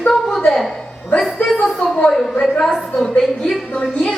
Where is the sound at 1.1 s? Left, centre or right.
Left.